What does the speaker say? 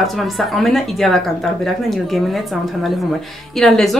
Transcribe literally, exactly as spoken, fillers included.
Կարծում եմ, սա ամենաիդեալական տարբերակն է Նիլ Գեյմանի հետ ծանոթանալու համար։ Իր լեզուն։